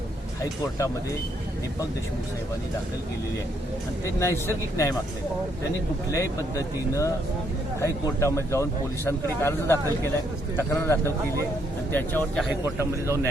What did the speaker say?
हायकोर्टामध्ये दीपक देशमुख साहेबांनी दाखल केलेली आहे आणि ते नैसर्गिक न्याय मागतात. त्यांनी कुठल्याही पद्धतीनं हायकोर्टामध्ये जाऊन पोलिसांकडे एक अर्ज दाखल केला आहे, तक्रार दाखल केली आहे आणि त्याच्यावरती हायकोर्टामध्ये जाऊन न्याय.